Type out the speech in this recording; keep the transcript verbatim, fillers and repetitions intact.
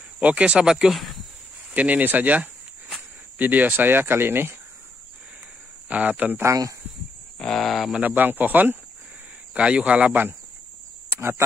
Oke sahabatku, mungkin ini saja video saya kali ini uh, tentang uh, menebang pohon kayu halaban. Atau